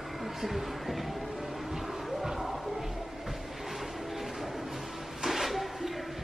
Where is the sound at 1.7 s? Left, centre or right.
Centre.